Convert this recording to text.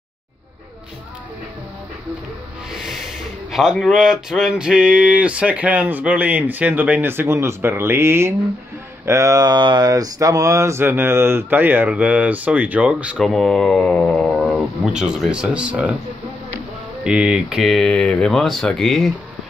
120 seconds Berlín, 120 segundos Berlín. Estamos en el taller de Soy Jogs, como muchas veces, ¿eh? Y que vemos aquí.